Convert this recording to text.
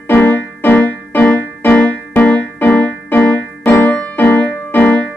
(no speech)